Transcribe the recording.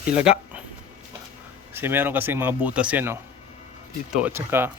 Ilaga. Kasi meron kasing mga butas yan, oh. Dito at saka.